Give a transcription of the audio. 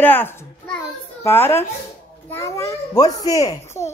Abraço. Para você.